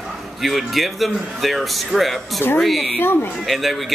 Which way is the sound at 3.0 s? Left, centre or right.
Left.